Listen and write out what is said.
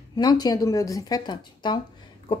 Não tinha do meu desinfetante. Então, ficou